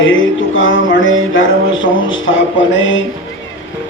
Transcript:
तुका म्हणे धर्म संस्थापने.